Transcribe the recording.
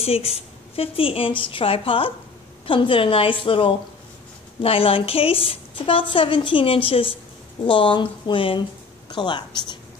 Aseex 50-inch tripod. Comes in a nice little nylon case. It's about 17 inches long when collapsed.